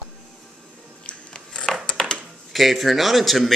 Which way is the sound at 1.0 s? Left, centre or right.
Centre.